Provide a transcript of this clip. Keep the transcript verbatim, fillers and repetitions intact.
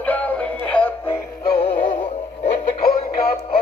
Jolly happy snow with the corn cob.